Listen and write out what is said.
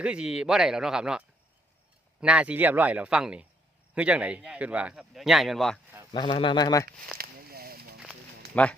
คือสิบ่ได้แล้วเนาะครับเนาะ น่าสิเรียบร้อยแล้วฟังนี่ คือจังไดคิดว่าง่ายแม่นบ่มามามามามา มา